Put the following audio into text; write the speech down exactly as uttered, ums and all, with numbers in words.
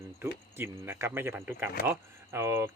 ธุกินนะครับไม่ใช่พันธุกรรมเนาะโอ